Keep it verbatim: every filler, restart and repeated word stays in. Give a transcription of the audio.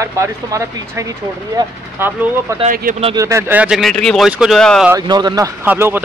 बारिश तो हमारा पीछा ही नहीं छोड़ रही है। आप लोगों को पता है कि अपना क्या कहते हैं यार, जनरेटर की वॉइस को जो है इग्नोर करना। आप लोगों को पता।